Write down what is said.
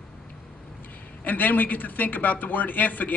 And then we get to think about the word if again.